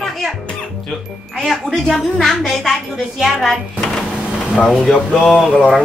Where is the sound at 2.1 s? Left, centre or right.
Centre.